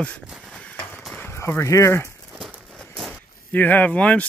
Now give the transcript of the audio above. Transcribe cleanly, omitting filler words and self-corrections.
Over here, you have limestone.